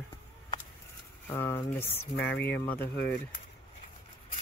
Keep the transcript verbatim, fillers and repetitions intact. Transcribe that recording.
Uh, Miss Maria Motherhood.